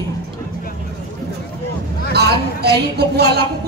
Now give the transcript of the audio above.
Ẹ̀yin gbogbo alákòókò.